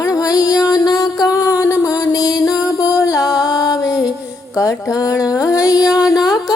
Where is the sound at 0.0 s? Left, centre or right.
Left.